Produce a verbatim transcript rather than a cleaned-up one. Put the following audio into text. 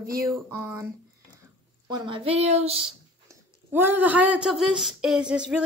Review on one of my videos. One of the highlights of this is this really